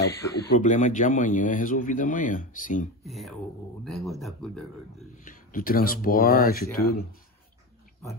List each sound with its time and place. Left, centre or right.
0.0 s speech: left
3.1 s speech: centre
5.2 s speech: left